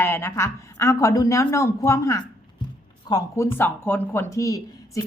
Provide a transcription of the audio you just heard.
นะคะเอาขอดูแนวโน้มความฮัก ของคุณสองคนคนที่สิ